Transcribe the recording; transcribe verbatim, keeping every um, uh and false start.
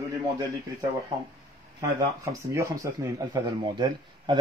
Les modèles les prix تاعهم، هذا خمسمية وخمسة وثمانين الف هذا الموديل. هذا.